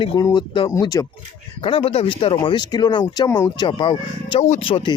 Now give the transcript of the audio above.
ગુણવત્તા મુજબ ઘણા બધા વિસ્તારોમાં 20 કિલોના ઊંચામાં ઊંચા ભાવ 1400થી.